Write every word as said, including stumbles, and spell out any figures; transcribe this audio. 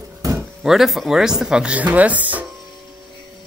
Where the where is the function list?